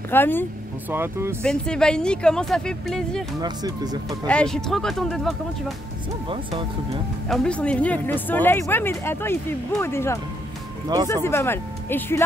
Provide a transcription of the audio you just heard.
Rami. Bonsoir à tous. Bensebaini, comment ça fait plaisir. Merci, plaisir partagé. Je suis trop contente de te voir, comment tu vas? Ça va très bien. En plus, on est venu avec le soleil. Ouais, mais attends, il fait beau déjà. Non, et ça, c'est pas mal. Et je suis là.